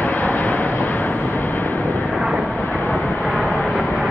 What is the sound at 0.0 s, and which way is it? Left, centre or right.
Vehicle, left.